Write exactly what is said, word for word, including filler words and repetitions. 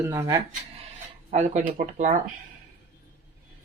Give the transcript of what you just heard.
இருந்தாங்க, அது கொஞ்சம் போட்டுக்கலாம்.